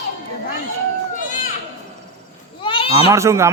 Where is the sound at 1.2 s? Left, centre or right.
Left.